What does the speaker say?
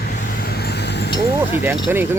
โอ้ สีแดงตัวนี้คือ